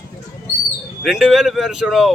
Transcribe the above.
2000 pension.